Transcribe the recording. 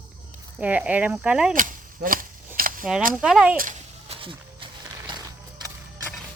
7:45 7:45.